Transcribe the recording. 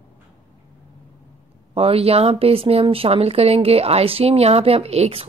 और यहाँ पे इसमें हम शामिल करेंगे आइसक्रीम। यहाँ पे आप एक